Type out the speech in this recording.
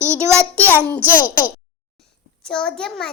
25. ചോദ്യം.